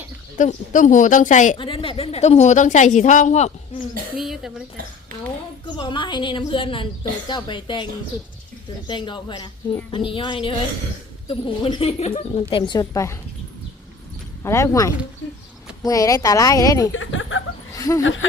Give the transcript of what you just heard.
ตุ้มหูต้องใส่ เอาเดินแบบเดินแบบ ตุ้มหูต้องใส่สีทองพร้อม มีอยู่แต่บ่ได้ใส่ เอาคือบอกมาให้ในน้ำเพื่อนนั่นตัวเจ้าไปแต่งชุดแต่งดอกเพื่อนนะอันนี้ย่อยเด้อเฮ้ยตุ่มหูนี่ มันเต็มชุดไปเอาแล้วห่วยเมื่อยได้ตาไล่ได้นี่